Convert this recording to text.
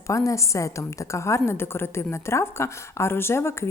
Панасетум, така гарна декоративна травка, а рожева квітка.